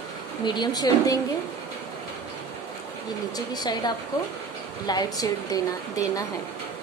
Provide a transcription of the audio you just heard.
Medium shade देंगे। ये नीचे की साइड आपको लाइट शेड देना है।